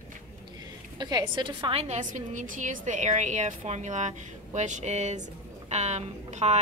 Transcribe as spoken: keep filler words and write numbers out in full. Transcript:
Okay, so to find this, we need to use the area formula, which is um, pi.